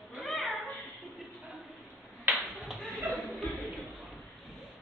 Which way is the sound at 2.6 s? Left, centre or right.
Centre.